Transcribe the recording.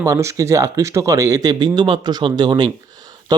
মানুষকে যে আকৃষ্ট করে, এতে বিন্দুমাত্র সন্দেহ নেই। তবে।